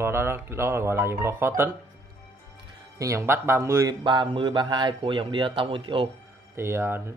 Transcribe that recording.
Loa đó là gọi là dòng loa khó tính. Nhưng dòng bass 30, 30, 32 của dòng Diatone Onkyo thì.